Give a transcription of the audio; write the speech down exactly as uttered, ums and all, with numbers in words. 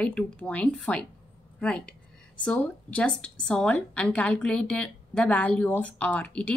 Two point five, right? So just solve and calculate the value of R. It is.